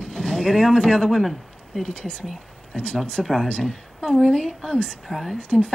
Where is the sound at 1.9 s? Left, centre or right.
Left.